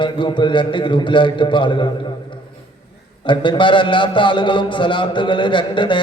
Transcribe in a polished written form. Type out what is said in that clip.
ഗ്രൂപ്പിൽ രണ്ട് ഗ്രൂപ്പിലായിട്ട് ഇപ്പൊ ആളുകളുണ്ട്. അഡ്മിന്മാരല്ലാത്ത ആളുകളും സലാത്തുകൾ രണ്ട്.